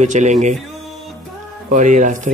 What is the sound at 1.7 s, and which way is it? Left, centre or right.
Speech, right.